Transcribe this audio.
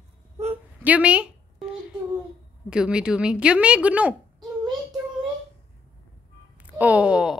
Give me. Give me to me. Give me Gunu. Give me to me. Oh.